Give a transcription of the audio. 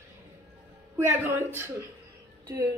We are going to do